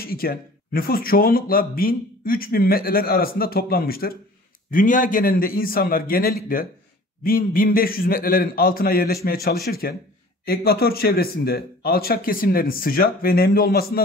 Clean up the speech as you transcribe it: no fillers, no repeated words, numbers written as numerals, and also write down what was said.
İken nüfus çoğunlukla 1000-3000 metreler arasında toplanmıştır. Dünya genelinde insanlar genellikle 1000-1500 metrelerin altına yerleşmeye çalışırken ekvator çevresinde alçak kesimlerin sıcak ve nemli olmasından